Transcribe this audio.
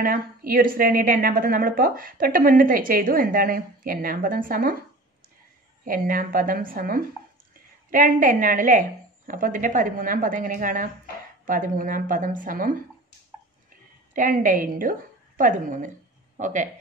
ഈ ഒരു ശ്രേണിയുടെ എന്നാം പദം നമ്മളിപ്പോൾ തൊട്ട് മുന്നേ ചെയ്തു. എന്താണ്? എന്നാം പദം സമം 2n ആണ് അല്ലേ? അപ്പോൾ ഇതിന്റെ 13-ാം പദം എങ്ങനെ കാണാം? 13-ാം പദം സമം 2 × 13. ഓക്കെ.